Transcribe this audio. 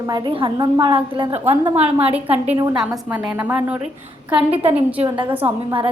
ಮಾಡಿರಿ. 11 ಮಾಳ ಆಗ್ತಿಲ್ಲ ಅಂದ್ರೆ ಒಂದು ಮಾಳು ಮಾಡಿ ಕಂಟಿನ್ಯೂ ನಾಮಸ್ಮರಣೆಯನ್ನು ಮಾಡಿ ನೋಡಿರಿ. ಖಂಡಿತ ನಿಮ್ಮ ಜೀವನದಾಗ ಸ್ವಾಮಿ ಮಹಾರಾಜ್.